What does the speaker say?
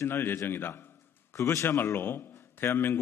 추진할 예정이다. 그것이야말로 대한민국.